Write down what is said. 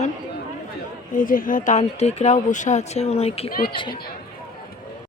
এই যে এখানে তান্ত্রিকরাও বসে আছে, মনে হয় কি করছে।